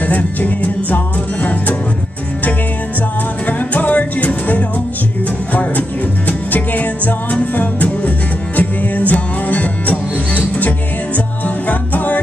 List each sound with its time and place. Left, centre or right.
0.0 s music: left
3.4 s music: left